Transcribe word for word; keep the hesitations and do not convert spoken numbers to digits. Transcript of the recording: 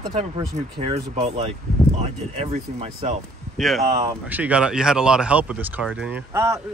The type of person who cares about like, oh, I did everything myself. Yeah. Um, Actually, you got a, you had a lot of help with this car, didn't you? Uh,